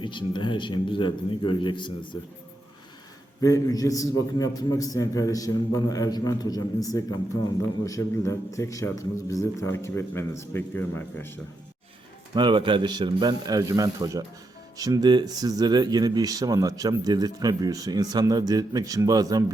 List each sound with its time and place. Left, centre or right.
0.0 s a man's voice: left
3.4 s a man's voice: centre
12.3 s a man's voice: centre